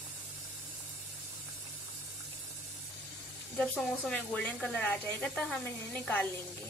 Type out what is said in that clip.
जब समोसों में golden colour आ जाएगा तब हम इन्हें निकाल लेंगे।